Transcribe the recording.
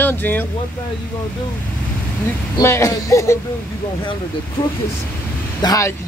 Jim. One thing you gonna do, man. You gonna handle the crookeds. The high.